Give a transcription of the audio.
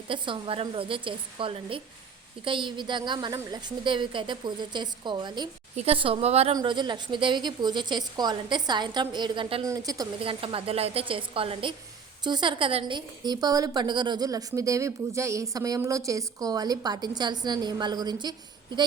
అయితే సోమవారం రోజే చేసుకోవాలండి. ఇక ఈ విధంగా మనం లక్ష్మీదేవికి అయితే పూజ చేసుకోవాలి. ఇక సోమవారం రోజు లక్ష్మీదేవికి పూజ చేసుకోవాలంటే సాయంత్రం 7 గంటల నుంచి 9 గంటల మధ్యలో అయితే చేసుకోవాలండి. చూసారు కదండి, దీపావళి పండుగ రోజు లక్ష్మీదేవి పూజ ఏ సమయంలో చేసుకోవాలి, పాటించాల్సిన నియమాల గురించి. ఇక.